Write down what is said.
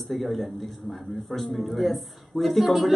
जस्तै कि अहिले हामी देख्छौँ, हाम्रो फर्स्ट मिट हो। ऊ यति कम्फर्टेबल।